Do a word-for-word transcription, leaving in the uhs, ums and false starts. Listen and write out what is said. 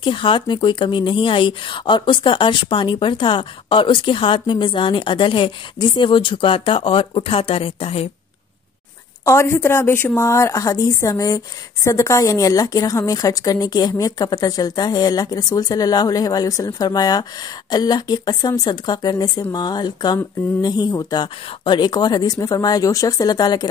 के हाथ में कोई कमी नहीं आई और उसका अर्श पानी पर था और उसके हाथ में मिज़ान अदल है जिसे वो झुकाता और उठाता रहता है। और इसी तरह बेशुमार अहादीस से हमें सदका यानी अल्लाह की राह में खर्च करने की अहमियत का पता चलता है। अल्लाह के रसूल सल्लल्लाहु अलैहि वसल्लम फरमाया, अल्लाह की कसम सदका करने से माल कम नहीं होता। और एक और हदीस में फरमाया, जो शख्स अल्लाह ताला के।